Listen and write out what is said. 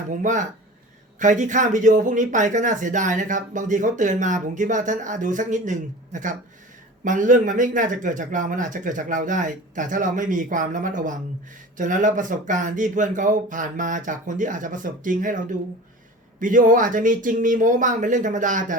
ผมว่า ใครที่ข้ามวิดีโอพวกนี้ไปก็น่าเสียดายนะครับ บางทีเขาเตือนมาผมคิดว่าท่านอาจดูสักนิดหนึ่งนะครับ มันเรื่องมันไม่น่าจะเกิดจากเรา มันอาจจะเกิดจากเราได้ แต่ถ้าเราไม่มีความระมัดระวัง ฉะนั้นแล้วประสบการณ์ที่เพื่อนเขาผ่านมาจากคนที่อาจจะประสบจริงให้เราดู วิดีโออาจจะมีจริงมีโม้บ้างเป็นเรื่องธรรมดาแต่